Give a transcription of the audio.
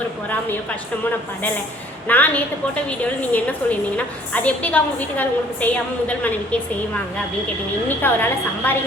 ஒரு பொறாமையோ கஷ்டமோ நான் படலை. நான் நேற்று போட்ட வீடியோவில் நீங்கள் என்ன சொல்லியிருந்தீங்கன்னா, அது எப்படிக்கா உங்கள் வீட்டுக்காரர் உங்களுக்கு செய்யாமல் முதல் மனைவிக்கே செய்வாங்க அப்படின்னு கேட்டீங்க. இன்றைக்கி அவரால் சம்பாதிக்க